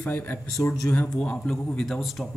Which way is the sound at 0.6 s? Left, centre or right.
Left.